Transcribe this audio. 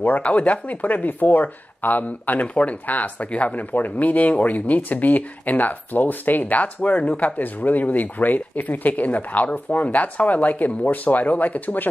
Work. I would definitely put it before an important task, like you have an important meeting or you need to be in that flow state. That's where Noopept is really, really great if you take it in the powder form. That's how I like it more so. I don't like it too much.